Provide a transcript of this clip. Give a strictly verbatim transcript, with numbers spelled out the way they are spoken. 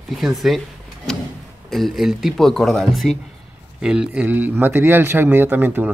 Fíjense el, el tipo de cordal, ¿sí? El, el material ya inmediatamente uno